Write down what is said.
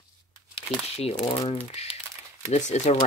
Peachy orange. This is a